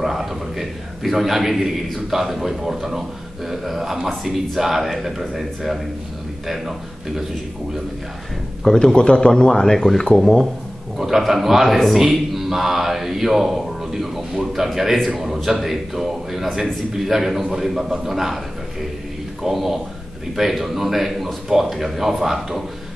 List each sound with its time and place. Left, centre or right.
0.0 s a man's voice: centre
8.6 s speech: centre
11.0 s a man's voice: centre
19.5 s a man's voice: centre